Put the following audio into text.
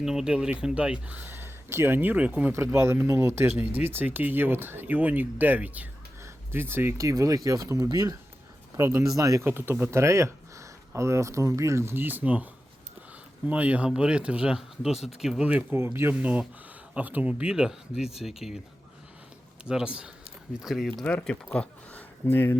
Дилері Hyundai Kia Niro, яку ми придбали минулого тижня. І дивіться, який є от Ioniq 9. Дивіться, який великий автомобіль. Правда, не знаю, яка тут батарея, але автомобіль дійсно має габарити вже досить таки великого об'ємного автомобіля. Дивіться, який він. Зараз відкрию дверки, поки не,